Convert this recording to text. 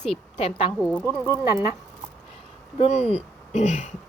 10แถมต่างหูรุ่นนั้นนะ รุ่น